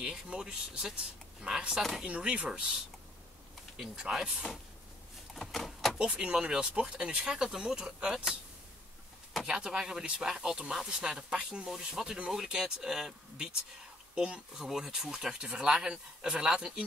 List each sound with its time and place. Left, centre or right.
0.0 s speech: centre
1.8 s speech: centre
2.0 s speech: right
3.7 s speech: centre
5.3 s a sound: centre
5.9 s speech: centre
9.5 s speech: centre